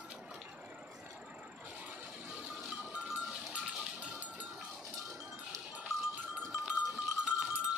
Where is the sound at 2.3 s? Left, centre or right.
Centre.